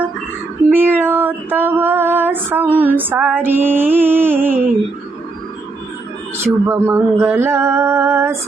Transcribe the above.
मिळो तव संसारी. शुभमंगल.